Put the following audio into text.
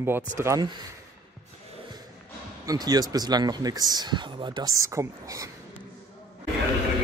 Boards dran. Und hier ist bislang noch nichts, aber das kommt noch.